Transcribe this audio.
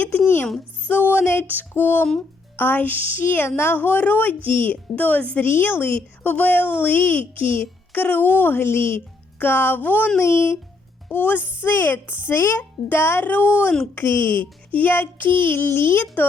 Літнім сонечком. А ще на городі дозріли великі круглі кавуни. Усе це дарунки, які літо.